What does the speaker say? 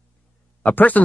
A person.